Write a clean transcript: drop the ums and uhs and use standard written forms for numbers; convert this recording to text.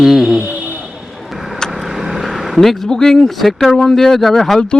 Next booking sector 1 দিয়ে যাবে হালতু।